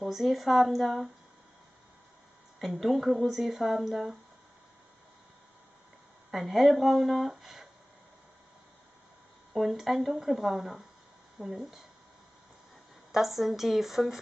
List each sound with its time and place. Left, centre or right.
0.1 s speech: centre
2.6 s speech: centre
6.3 s speech: centre
9.5 s speech: centre
13.1 s speech: centre